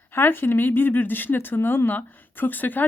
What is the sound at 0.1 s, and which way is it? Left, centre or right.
Speech, left.